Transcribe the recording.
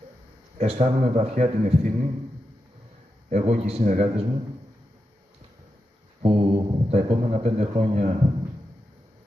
Αισθάνομαι βαθιά την ευθύνη, εγώ και οι συνεργάτες μου, που τα επόμενα 5 χρόνια.